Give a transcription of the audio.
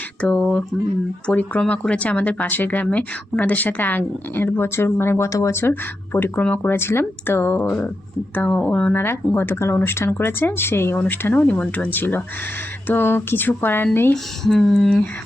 তো পরিক্রমা করেছে আমাদের পাশের গ্রামে। ওনাদের সাথে আগের বছর মানে গত বছর পরিক্রমা করেছিলাম। তো তো ওনারা গতকাল অনুষ্ঠান করেছে, সেই অনুষ্ঠানেও নিমন্ত্রণ ছিল। তো কিছু করার নেই।